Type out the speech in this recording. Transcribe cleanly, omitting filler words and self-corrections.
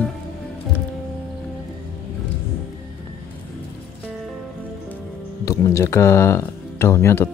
Untuk menjaga daunnya tetap.